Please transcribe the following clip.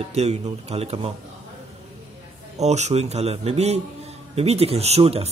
The tail, you know, the color come out. All showing color. Maybe they can show their